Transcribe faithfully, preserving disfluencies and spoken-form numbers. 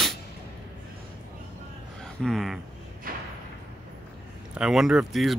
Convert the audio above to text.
Hmm. I wonder if these